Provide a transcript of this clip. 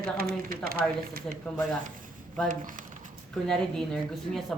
Kami ni Tita Carla sa set, kumbaga, pag kunyari dinner, gusto niya sa